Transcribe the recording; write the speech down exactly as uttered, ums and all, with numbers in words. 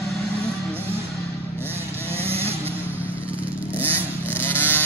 (no speech)